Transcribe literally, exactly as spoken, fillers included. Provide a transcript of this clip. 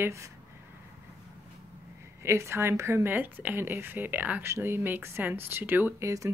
If if time permits and if it actually makes sense to do, is.